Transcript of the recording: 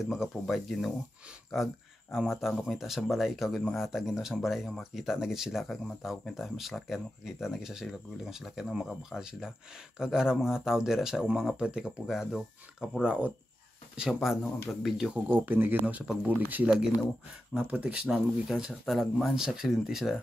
Maga-provide, Ginoo. Kag ang mga tawo nga pangita sa balay, ikaw gid makahatag, Ginoo, sang balay nga makita na gid sila, kag ang mga tawo pangita sa salakyan, makakita na gid sa sila kaugalingon salakyan, nga makabakal sila. Kag ara mga tawo dira sa uma nga pwerte kapugado, kapuraot, bisan paano ang vlog video ko open ni Ginoo sa pagbulig sila, Ginoo, nga proteksyonan mo gikan sa katalagman, sa aksidente sila.